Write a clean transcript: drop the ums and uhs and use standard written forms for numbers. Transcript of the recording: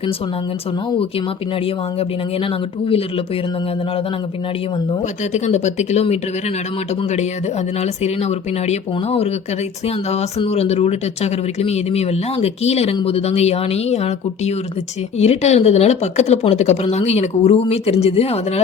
சொன்னாங்கன்னு சொன்னோம். ஓகேம்மா பின்னாடியே வாங்க அப்படின்னாங்க. ஏன்னா நாங்கள் டூ வீலரில் போயிருந்தோங்க. அதனால தான் நாங்கள் பின்னாடியே வந்தோம். பத்தாத்துக்கு அந்த 10 கிலோமீட்டர் வேறு நடமாட்டமும் கிடையாது. அதனால சரி நான் ஒரு பின்னாடியே போனோம். அவருக்கு கடைசி அந்த ஆசனூர் அந்த ரோடு டச் ஆகிற வரைக்குமே எதுவுமே வரல. அங்கே கீழே இறங்கும்போது தாங்க யானையும் யானை குட்டியும் இருந்துச்சு. இருட்டாக இருந்ததுனால பக்கத்தில் போனதுக்கு அப்புறம் தாங்க எனக்கு உருவமே தெரிஞ்சுது. அதனால.